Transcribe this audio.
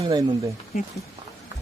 이나 있는데.